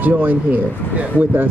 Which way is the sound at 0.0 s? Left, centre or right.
Right.